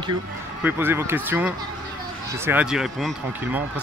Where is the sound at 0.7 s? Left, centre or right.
Centre.